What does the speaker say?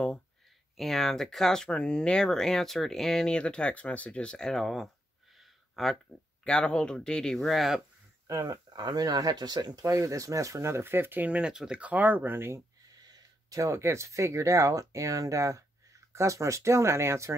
And the customer never answered any of the text messages at all. I got a hold of DiDirep. And I mean, I had to sit and play with this mess for another 15 minutes with the car running till it gets figured out. And customer's still not answering.